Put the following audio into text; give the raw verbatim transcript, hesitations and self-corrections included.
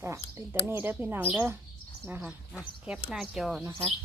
ก็เป็นตัวนี้เด้อพี่น้องเด้อนะคะอ่ะแคปหน้าจอนะคะ